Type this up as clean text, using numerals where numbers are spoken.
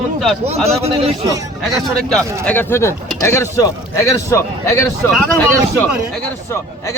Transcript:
50, 1100, 1100 টাকা, 1100, 1100, 1100, 1100, 1100, 1100।